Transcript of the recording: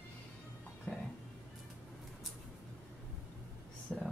Okay. So.